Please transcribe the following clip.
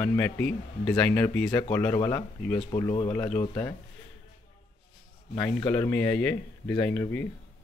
मैटी designer piece है, collar वाला, US Polo वाला जो होता है। 9 कलर में है ये डिज़ाइनर पीस।